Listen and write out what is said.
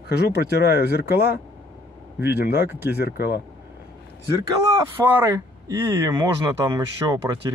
Хожу, протираю зеркала. Видим, да, какие зеркала. Зеркала, фары. И можно там еще протереть.